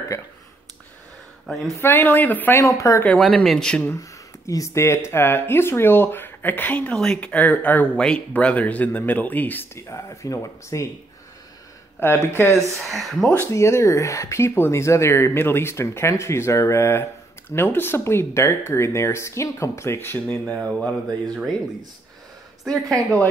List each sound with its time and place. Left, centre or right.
1.8 s speech: left
2.5 s speech: left
3.1 s speech: centre
3.9 s speech: left
9.8 s speech: left
12.3 s speech: left
12.5 s speech: centre
13.5 s speech: left
20.4 s speech: centre
22.7 s speech: centre